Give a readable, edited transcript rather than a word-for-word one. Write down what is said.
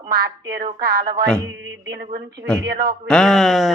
మార్టేరు, కాలవాయి దీని గురించి వీడియోలో ఒక వీడియోలో.